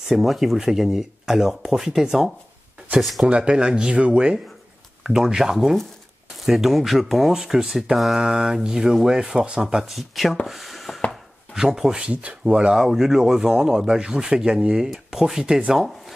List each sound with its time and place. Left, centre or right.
0.1 s speech: centre
3.3 s speech: right
5.0 s speech: centre
10.4 s a sound: centre
11.5 s speech: centre
12.0 s speech: right
12.7 s speech: centre